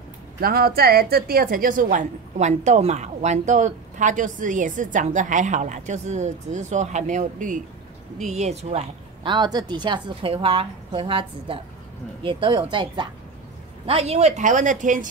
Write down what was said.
然后再来这第二层就是豌豆嘛，豌豆它就是也是长得还好啦，就是只是说还没有绿叶出来。然后这底下是葵花籽的，也都有在长。然后因为台湾的天气。